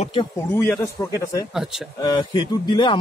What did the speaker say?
চবতকে সৰু ইয়াতে স্প্ৰকেট আছে। সেইটোত দিলে।